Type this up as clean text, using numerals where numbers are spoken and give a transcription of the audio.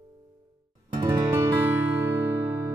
(no speech)